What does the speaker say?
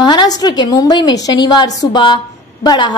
महाराष्ट्र के मुंबई में शनिवार सुबह बड़ा।